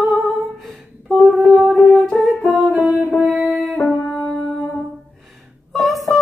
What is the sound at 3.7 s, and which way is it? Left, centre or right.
Music, left.